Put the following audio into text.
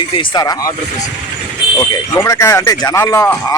అయితే ఇస్తారా? Order. Okay. గుమ్మడికాయ అంటే జనాల్లో.